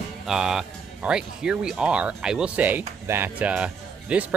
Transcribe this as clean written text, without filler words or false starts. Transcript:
All right, here we are. I will say that this